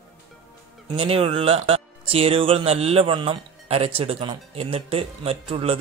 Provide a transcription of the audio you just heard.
ഇങ്ങനെയുള്ള ചേരുവകൾ നല്ലവണ്ണം അരച്ചെടുക്കണം. എന്നിട്ട് മറ്റുള്ളത്.